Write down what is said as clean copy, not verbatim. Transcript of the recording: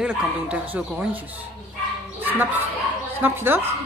Lelijk kan doen tegen zulke hondjes. Snap je dat?